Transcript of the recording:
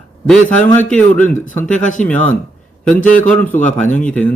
네, 사용할게요를 선택하시면 현재 걸음수가 반영이 되는.